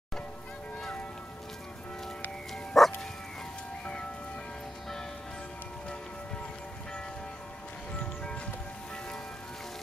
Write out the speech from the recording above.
(no speech)